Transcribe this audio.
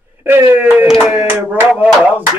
Hey, bravo! That was good.